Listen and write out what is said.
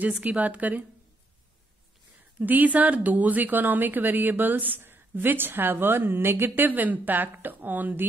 की बात करें, these are those economic variables which have a negative impact on the